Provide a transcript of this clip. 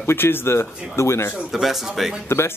Which is the winner? The best is baked. The best.